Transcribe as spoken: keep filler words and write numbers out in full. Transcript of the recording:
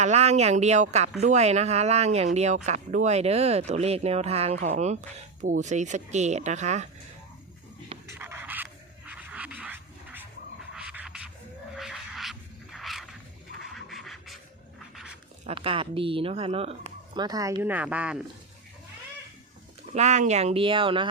ล่างอย่างเดียวกลับด้วยนะคะ ล่างอย่างเดียวกลับด้วยเด้อตัวเลขแนวทางของปู่ศรีสะเกษนะคะ อากาศดีเนาะค่ะเนาะมาทายอยู่หน้าบ้าน ล่างอย่างเดียวนะคะ